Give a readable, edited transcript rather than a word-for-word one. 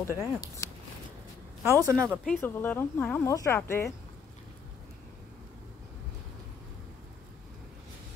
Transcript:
It out. Oh, it's another piece of a little. I almost dropped it.